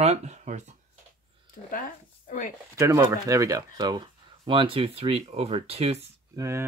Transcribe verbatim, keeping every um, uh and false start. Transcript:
Front or to the back? Wait. Turn them over. There we go. So one, two, three over two. Uh,